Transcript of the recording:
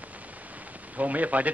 Told me if I didn't.